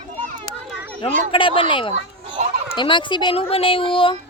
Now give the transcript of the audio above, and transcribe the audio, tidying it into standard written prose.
રમકડા બનાવ્યા. હેમાક્ષીબેન, હું બનાવ્યું?